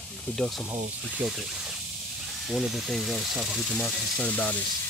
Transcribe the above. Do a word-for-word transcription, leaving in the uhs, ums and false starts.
We dug some holes. We killed it. One of the things I was talking to Jamarcus' son about is